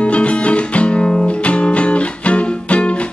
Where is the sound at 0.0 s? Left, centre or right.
Left.